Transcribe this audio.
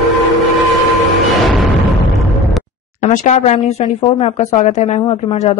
नमस्कार, prime news 24 में आपका स्वागत है। मैं हूं अग्रिमा जाधव।